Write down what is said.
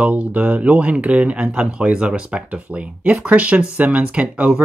Golde, Lohengrin, and Tannhäuser respectively. If Christian Simmons can